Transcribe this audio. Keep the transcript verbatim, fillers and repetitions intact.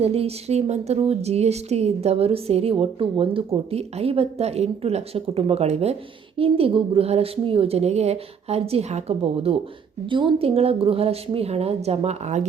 ಶ್ರೀಮಂತರು, G S T ಇದ್ದವರು ಸೇರಿ ಒಟ್ಟು ಒಂದು ಕೋಟಿ ಐವತ್ತ ಎಂಟು ಲಕ್ಷ ಕುಟುಂಬಗಳಿವೆ. ಇಂದಿಗೂ ಗೃಹಲಕ್ಷ್ಮಿ ಯೋಜನೆಗೆ ಅರ್ಜಿ ಹಾಕಬಹುದು. ಜೂನ್ ತಿಂಗಳ ಗೃಹಲಕ್ಷ್ಮಿ ಹಣ ಜಮಾ ಆಗಿ.